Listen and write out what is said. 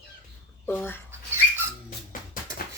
โอ้ย